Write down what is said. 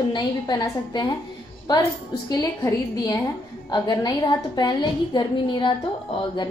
नहीं भी पहना सकते हैं, पर उसके लिए खरीद दिए हैं। अगर नहीं रहा तो पहन लेगी, गर्मी नहीं रहा तो, और गर्मी।